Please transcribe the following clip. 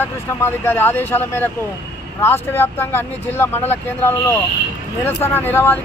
కృష్ణ మాదిగ గారి ఆదేశాల మేరకు రాష్ట్ర వ్యాప్తంగా అన్ని జిల్లా మండల కేంద్రాలలో నిరసన నిరవాధిక.